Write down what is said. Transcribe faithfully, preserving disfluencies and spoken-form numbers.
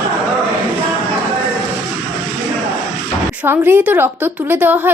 সংগৃহীত রক্ত তুলে দেওয়া হয়।